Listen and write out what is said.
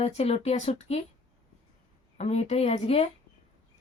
হচ্ছে লটিয়া শুটকি। আমি এটাই আজকে।